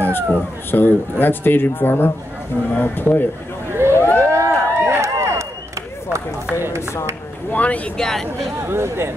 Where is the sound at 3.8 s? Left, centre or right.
Right.